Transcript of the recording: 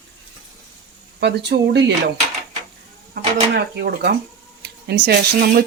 അപ്പം അത് ചൂടില്ലല്ലോ, അപ്പോൾ അതൊന്ന് ഇളക്കി കൊടുക്കാം. അതിന് ശേഷം നമ്മൾ